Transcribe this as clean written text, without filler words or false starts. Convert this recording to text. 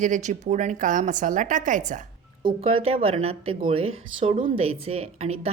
जिऱ्याची पूड आणि काळा मसाला टाकायचा. उकळत्या वरणात ते गोळे सोडून द्यायचे आणि.